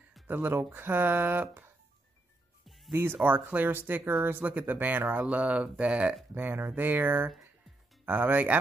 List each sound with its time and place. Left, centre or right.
0.3 s speech: right
2.9 s speech: right
3.3 s speech: right
6.3 s speech: right